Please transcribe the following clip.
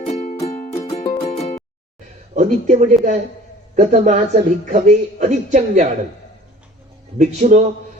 अनित्य म्हणजे काय? कथमाच भिक्खवे अनित्यं ज्ञानम. भिक्षुनो.